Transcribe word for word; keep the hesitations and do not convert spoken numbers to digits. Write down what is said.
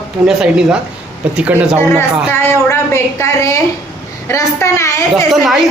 पुण्या साईडनी जा, पण तिकडनं जाऊ नका. रस्ता एवढा बेकार आहे, रस्ता नाही. रस्ता नाही.